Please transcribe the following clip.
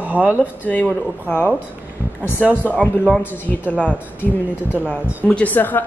1:30 worden opgehaald. En zelfs de ambulance is hier te laat. 10 minuten te laat. Moet je zeggen,